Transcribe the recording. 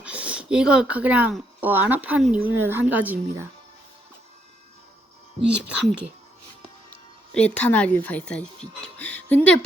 이걸 그냥 안 아파하는 이유는 한 가지입니다. 23개. 에타나를 발사할 수 있죠. 근데.